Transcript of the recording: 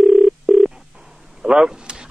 Hello?